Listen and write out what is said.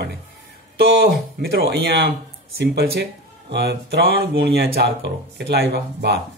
તો મિત્રો, અહીંયા સિમ્પલ છે, 3 ગુણ્યા 4 કરો, કેટલા આવ્યા? 12.